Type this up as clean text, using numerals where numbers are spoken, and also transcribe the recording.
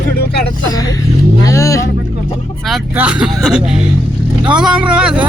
Video काढत चालू आहे. No compromise.